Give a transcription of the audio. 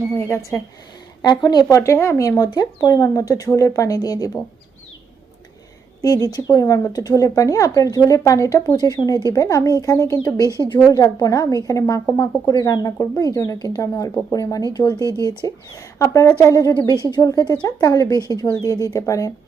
হয়ে গেছে। এখন এ পর্যায়ে আমি এর মধ্যে পরিমাণ মতো ঝোলের পানি দিয়ে দিব। দিয়ে দিচ্ছি পরিমাণ মতো ঝোলের পানি। আপনার ঝোলের পানিটা বুঝে শুনে দিবেন। আমি এখানে কিন্তু বেশি ঝোল রাখবো না, আমি এখানে মাখো মাখো করে রান্না করবো, এই জন্য কিন্তু আমি অল্প পরিমাণে ঝোল দিয়ে দিয়েছি। আপনারা চাইলে যদি বেশি ঝোল খেতে চান তাহলে বেশি ঝোল দিয়ে দিতে পারেন।